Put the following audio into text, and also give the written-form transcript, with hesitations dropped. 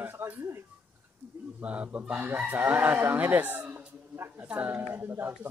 Pampanga, sa Angeles. At tatapos.